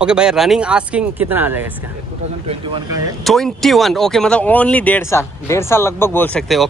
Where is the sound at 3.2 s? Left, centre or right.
Centre.